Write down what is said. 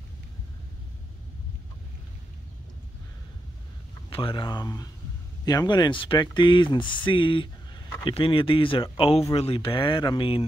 But yeah, I'm gonna inspect these and see if any of these are overly bad.